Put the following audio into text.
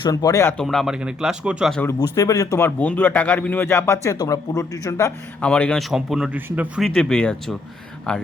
পড়ে আর তোমরা আমার এখানে ক্লাস করছো। আশা করি বুঝতেই পেরেছো তোমার বন্ধুরা টাকার বিনিময়ে যা পাচ্ছে, তোমরা পুরো টিউশনটা আমার এখানে সম্পূর্ণ টিউশনটা ফ্রিতে পেয়ে যাচ্ছ। আর।